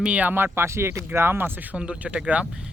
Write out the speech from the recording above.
আমার পাশেই একটি গ্রাম আছে, সৌন্দর্য একটা গ্রাম।